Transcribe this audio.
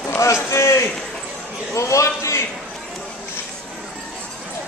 Rusty! Wo woont die?